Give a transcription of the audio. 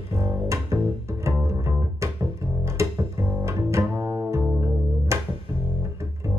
(no speech)